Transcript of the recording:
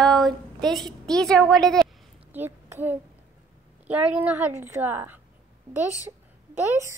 So these are what it is. You already know how to draw. This.